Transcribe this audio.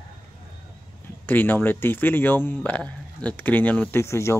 Crinum latifolium បាទ Crinum latifolium។